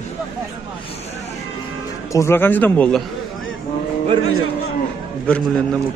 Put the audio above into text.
Qo'zilar qanchadan bo'ldi? 1 million. 1 milliondan.